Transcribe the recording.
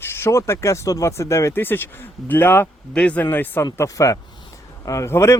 Що таке 129 тисяч для дизельної Санта-Фе? Говорив.